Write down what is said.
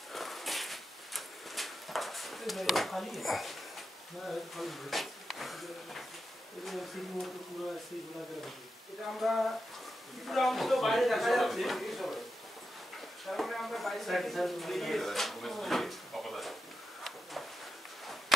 এটা আমরা কিছুটা অংশ বাইরে দেখা যাচ্ছে, তার মানে আমরা বাইরে বেরিয়ে এসেছি।